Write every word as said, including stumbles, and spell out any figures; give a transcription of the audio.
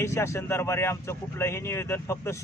शासन दरबारी आमचं कुठलंही निवेदन फक्त.